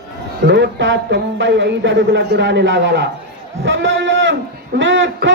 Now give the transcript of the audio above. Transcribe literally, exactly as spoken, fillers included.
నూట తొంభై ఐదు అడుగుల దూరాన్ని లాగాల. సమయం మీకు.